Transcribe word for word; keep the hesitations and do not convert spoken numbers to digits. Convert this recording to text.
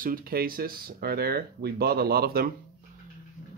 Suitcases are there. We bought a lot of them.